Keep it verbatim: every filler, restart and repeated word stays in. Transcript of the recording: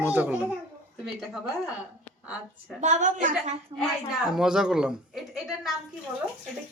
মজা করলাম। তুমি এটা খাবা? আচ্ছা। বাবা মাথা এই দাও। মজা করলাম। এটার নাম কি বলো? এটা।